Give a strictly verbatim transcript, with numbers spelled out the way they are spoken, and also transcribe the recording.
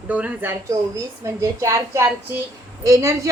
दोन हजार चोवीस म्हणजे चार चारची एनर्जी.